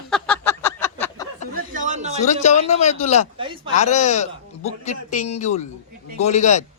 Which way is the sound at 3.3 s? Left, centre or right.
Centre.